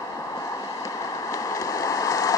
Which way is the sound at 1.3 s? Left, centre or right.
Left.